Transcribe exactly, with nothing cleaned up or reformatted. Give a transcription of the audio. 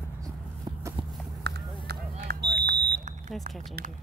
Nice catch, Andrew.